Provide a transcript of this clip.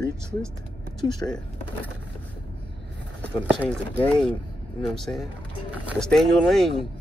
Three twist, two strand. It's gonna change the game, you know what I'm saying? But stay in your lane.